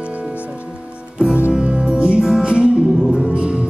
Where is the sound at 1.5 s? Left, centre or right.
Right.